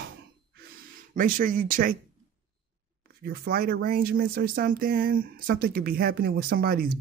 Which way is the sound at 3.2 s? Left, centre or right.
Right.